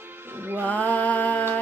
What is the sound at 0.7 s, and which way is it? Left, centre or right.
Music, left.